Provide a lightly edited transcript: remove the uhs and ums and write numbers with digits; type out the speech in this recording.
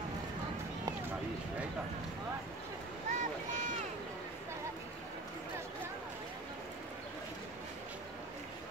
Aí, speta.